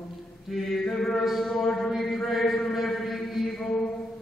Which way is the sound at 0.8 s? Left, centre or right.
Centre.